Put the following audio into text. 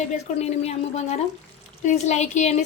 చేసుకోండి. నేను మీ అమ్మ బంగారం. ప్లీజ్ లైక్ చేయండి.